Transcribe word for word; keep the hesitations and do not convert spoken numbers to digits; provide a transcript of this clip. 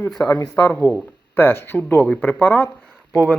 Це Амістар Голд. Теж чудовий препарат по.